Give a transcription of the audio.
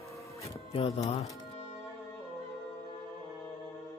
Ya da.